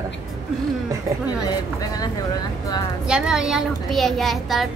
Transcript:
Le pegan las neuronas todas. Ya me dolían los pies ya de estar.